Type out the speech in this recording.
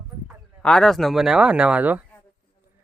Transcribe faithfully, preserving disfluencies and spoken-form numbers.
આરસ નો બનાવ્યા નવા જો.